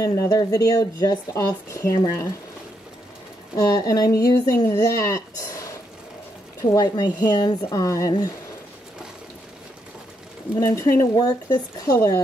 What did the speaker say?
Another video just off camera. And I'm using that to wipe my hands on. When I'm trying to work this color.